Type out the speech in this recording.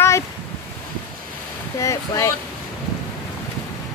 Okay, wait.